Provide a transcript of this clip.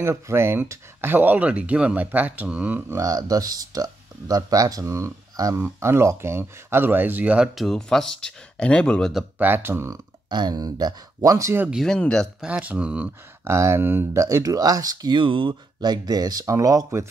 Fingerprint, I have already given my pattern, that pattern I'm unlocking. Otherwise, you have to first enable with the pattern, and once you have given that pattern, and it will ask you like this, unlock with